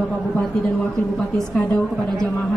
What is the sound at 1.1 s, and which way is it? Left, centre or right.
Speech, centre.